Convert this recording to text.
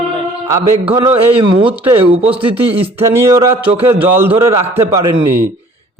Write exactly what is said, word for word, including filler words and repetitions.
আবেগঘন এই মুহূর্তে উপস্থিত স্থানীয়রা চোখে জল ধরে রাখতে পারেননি।